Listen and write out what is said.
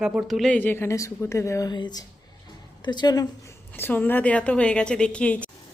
কাপড় তুলে এই যে এখানে শুকোতে দেওয়া হয়েছে। তো চলো, সন্ধ্যা দেওয়া তো হয়ে গেছে, দেখিয়েছি।